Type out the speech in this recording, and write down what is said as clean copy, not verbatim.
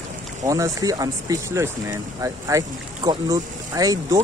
Honestly, I'm speechless, man. I don't.